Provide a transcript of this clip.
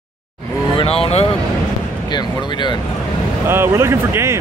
Moving on up. Kim, what are we doing? We're looking for game.